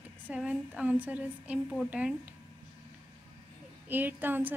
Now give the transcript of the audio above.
Seventh answer is impotent. Eighth answer.